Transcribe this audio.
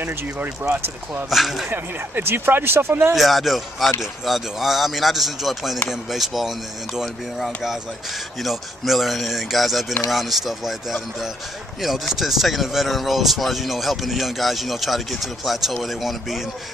Energy you've already brought to the club. I mean, do you pride yourself on that? Yeah, I do. I do. I mean, I just enjoy playing the game of baseball and enjoying being around guys like, you know, Miller and guys I've been around and stuff like that. And, you know, just taking a veteran role as far as, you know, helping the young guys, you know, try to get to the plateau where they want to be. And,